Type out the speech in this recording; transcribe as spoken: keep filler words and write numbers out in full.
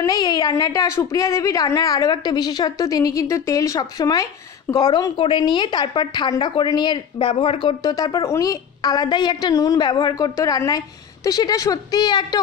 নেই এই রান্নাটা। আর সুপ্রিয়া দেবীর রান্নার আরও একটা বিশেষত্ব, তিনি কিন্তু তেল সবসময় গরম করে নিয়ে তারপর ঠান্ডা করে নিয়ে ব্যবহার করতো। তারপর উনি আলাদাই একটা নুন ব্যবহার করতো রান্নায়। তো সেটা সত্যিই একটা।